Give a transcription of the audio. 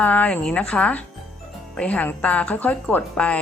อย่างนี้นะคะ ไปหางตาค่อยๆกดไป